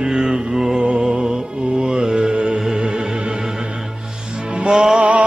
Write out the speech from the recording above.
You go away. My